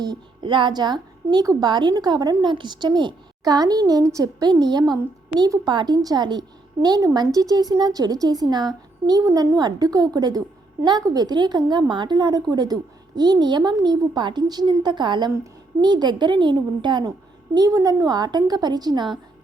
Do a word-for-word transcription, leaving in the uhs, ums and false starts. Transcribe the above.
రాజా, నీకు భార్యను కావడం నాకిష్టమే. కానీ నేను చెప్పే నియమం నీవు పాటించాలి. నేను మంచి చేసినా చెడు చేసినా నీవు నన్ను అడ్డుకోకూడదు. నాకు వ్యతిరేకంగా మాటలాడకూడదు. ఈ నియమం నీవు పాటించినంత కాలం నీ దగ్గర నేను ఉంటాను. నీవు నన్ను ఆటంకపరిచినా.